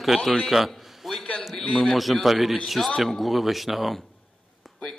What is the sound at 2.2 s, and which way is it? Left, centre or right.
A man's voice, centre.